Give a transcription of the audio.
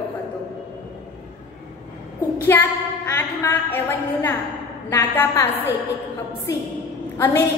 હતો. કુખ્યાત 8મા એવન્યુના નાકા પાસે એક હબસી.